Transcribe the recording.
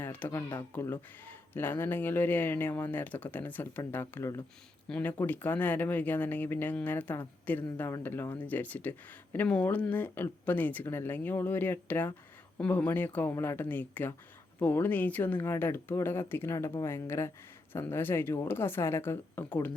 നേരത്തൊക്കെ ഉണ്ടാക്കുള്ളൂ. അല്ലാന്നുണ്ടെങ്കിൽ ഒരു 7 മണിയാകുമ്പോൾ നേരത്തൊക്കെ തന്നെ ചിലപ്പോൾ ഉണ്ടാക്കലുള്ളൂ. പിന്നെ കുടിക്കാൻ നേരം വൈകിയാന്നുണ്ടെങ്കിൽ പിന്നെ ഇങ്ങനെ തണുത്തിരുന്നതാവണ്ടല്ലോ എന്ന് വിചാരിച്ചിട്ട്. പിന്നെ മോളിന്ന് എളുപ്പം നീച്ചിക്കണം, അല്ലെങ്കിൽ ഓൾ ഒരു 8:30 9 മണിയൊക്കെ ആകുമ്പോഴാട്ടോ നീക്കുക. അപ്പോൾ ഓള് നീച്ച് വന്നിങ്ങാണ്ട് അടുപ്പ് ഇവിടെ കത്തിക്കണ കണ്ടപ്പോൾ ഭയങ്കര സന്തോഷമായിട്ട് ഓള് കസാലൊക്കെ കൊടുന്ന്.